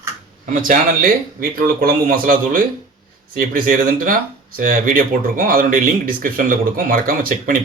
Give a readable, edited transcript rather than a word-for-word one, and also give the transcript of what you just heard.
நம்ம சேனல்லே வீட்டில் உள்ள குழம்பு மசாலா தூள் எப்படி செய்கிறதுன்ட்டு நான் வீடியோ போட்டிருக்கோம். அதனுடைய லிங்க் டிஸ்கிரிப்ஷனில் கொடுக்கும், மறக்காமல் செக் பண்ணி.